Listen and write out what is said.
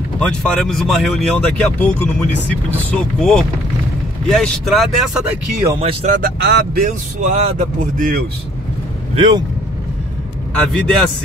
Onde faremos uma reunião daqui a pouco no município de Socorro. E a estrada é essa daqui, ó, uma estrada abençoada por Deus. Viu? A vida é assim.